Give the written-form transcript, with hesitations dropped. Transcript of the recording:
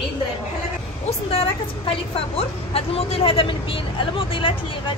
درهم بحال هكا، وصنداره كتبقى لك فابور. هذا الموديل هذا من بين الموديلات اللي غادي.